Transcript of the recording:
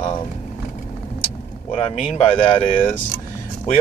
What I mean by that is we